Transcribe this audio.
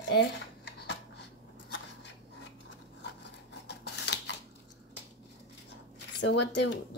So what